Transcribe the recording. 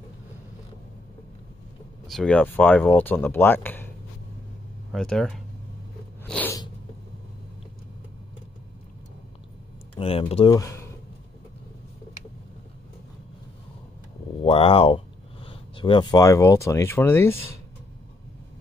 So we got 5 volts on the black right there. And blue. Wow. So we have 5 volts on each one of these.